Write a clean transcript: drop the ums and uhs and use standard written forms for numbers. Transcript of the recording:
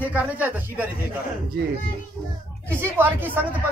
थे कर ले, चाहे दशी थे कर। जी, जी। किसी को हल्की संगत।